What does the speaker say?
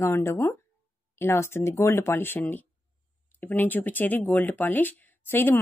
ఉండవు. ఇలా వస్తుంది గోల్డ్ పాలిష్ అండి. ఇప్పుడు నేను చూపించేది gold polish. So ఇది.